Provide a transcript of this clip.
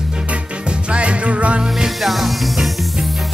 Try to run me down.